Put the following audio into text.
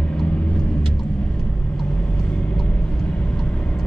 (no speech)